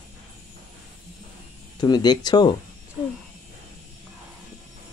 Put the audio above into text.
তুমি দেখছো?